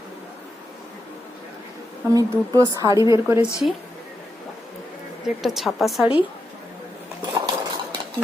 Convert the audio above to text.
আমি দুটো শাড়ি বের করেছি, একটা ছাপা শাড়ি।